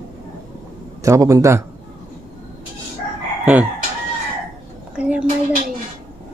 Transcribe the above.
Saan ka papunta? Huh? Kaya Maloy.